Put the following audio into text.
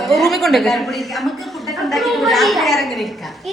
റൂമിൽ കൊണ്ടുവെക്ക്. നമുക്ക് ഫുഡൊക്കെ ഉണ്ടാക്കി രാത്രി ആരെങ്കിലും ഇരിക്കാം.